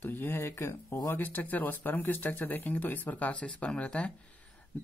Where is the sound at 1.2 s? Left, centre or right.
Left.